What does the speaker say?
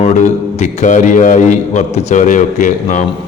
ധിക്കാരിയായി വർത്തിച്ചവരെയൊക്കെ നാം